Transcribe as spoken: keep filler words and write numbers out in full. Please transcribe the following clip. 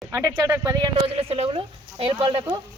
అంటే చల్టకు పదిహేను రోజుల సెలవులు, హెల్పర్లకు.